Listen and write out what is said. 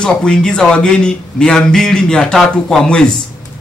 Wa kuingiza wageni 200 300 kwa mwezi.